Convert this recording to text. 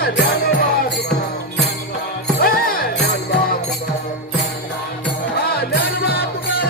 Dnyanoba Tukaram, Dnyanoba Tukaram.